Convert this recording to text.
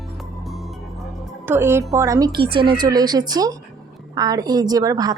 তো এরপর আমি কিচেনে চলে এসেছি। আর এই যে এবার ভাত।